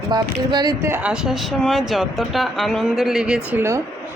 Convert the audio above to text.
বাপের বাড়িতে আসার সময় যতটা আনন্দ লেগেছিল,